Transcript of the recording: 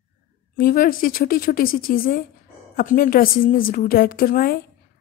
Viewers, ये छोटी छोटी सी चीज़ें अपने ड्रेसेस में ज़रूर ऐड करवाएं।